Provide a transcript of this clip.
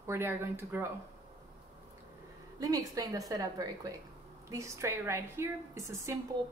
where they are going to grow. Let me explain the setup very quick. This tray right here is a simple